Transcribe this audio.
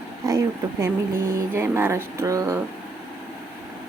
हाय YouTube family, जय Maharashtra.